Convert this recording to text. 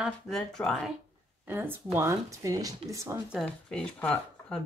After they're dry, and that's one, it's finished. This one's the finished product.